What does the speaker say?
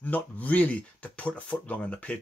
Not really to put a foot wrong on the pitch.